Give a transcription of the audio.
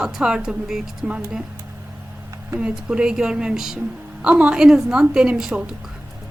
Atardım büyük ihtimalle. Evet, burayı görmemişim. Ama en azından denemiş olduk.